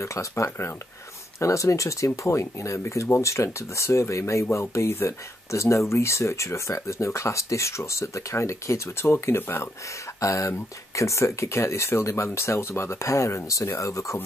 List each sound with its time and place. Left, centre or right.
0.0 s speech: left
10.2 s speech: left